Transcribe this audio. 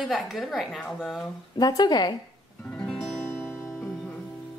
That good right now, though. That's okay.